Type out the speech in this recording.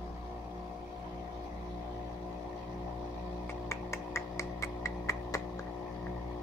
(no speech)